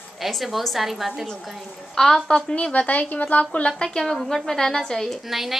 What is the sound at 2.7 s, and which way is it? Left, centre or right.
Speech, left.